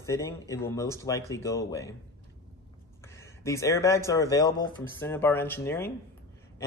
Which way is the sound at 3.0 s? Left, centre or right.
Centre.